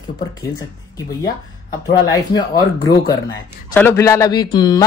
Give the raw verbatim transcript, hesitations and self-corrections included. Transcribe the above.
के ऊपर खेल सकते हैं कि भैया अब थोड़ा लाइफ में और ग्रो करना है। चलो फिलहाल अभी।